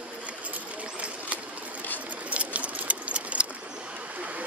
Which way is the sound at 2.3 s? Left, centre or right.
Right.